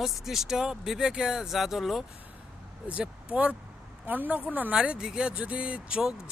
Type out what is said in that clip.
মস্তিষ্ক বিবেকে যা ধরলো যে পর অন্য কোনো নারীর দিকে যদি চোখ।